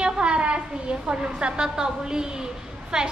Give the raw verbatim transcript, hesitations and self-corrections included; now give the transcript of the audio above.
พาราสีคนหนุ่มสาวตอตอบุรีแฟ